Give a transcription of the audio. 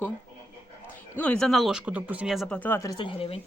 Ну і за наложку, допустим, я заплатила 30 гривень.